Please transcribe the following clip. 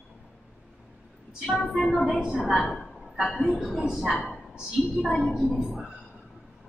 1番線の電車は各駅停車新木場行きです。